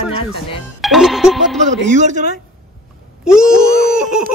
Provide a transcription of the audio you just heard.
お、待って待って待って、UR じゃない？おお。